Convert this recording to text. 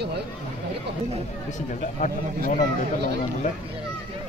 8, 9 number le, 9 number le.